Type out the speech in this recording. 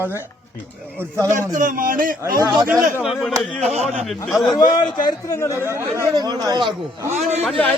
ഒരു സ്ഥലമാണ്. ഒരുപാട് ചരിത്രങ്ങൾ. പണ്ട്.